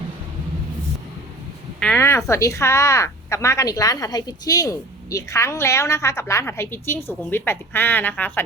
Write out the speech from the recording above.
สวัสดีค่ะ กลับมากันอีกร้านหาไทยฟิชชิ่งอีกครั้งแล้วนะคะ กับร้านหาไทยฟิชชิ่งสุขุมวิท 85 นะคะสัญ